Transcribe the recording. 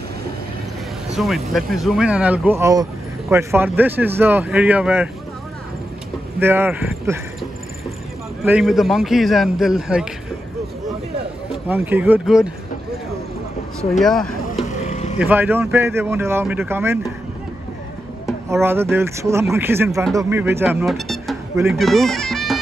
Zoom in. Let me zoom in and I'll go out quite far. This is the area where they are playing with the monkeys and they'll like monkey good good. So yeah, if I don't pay, they won't allow me to come in, or rather they will throw the monkeys in front of me, which I'm not willing to do.